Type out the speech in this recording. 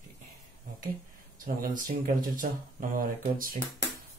Okay, so நமக்கு அந்த string கிடச்சிருச்சா? நம்ம ரெக்வயர்ட் ஸ்ட்ரிங்.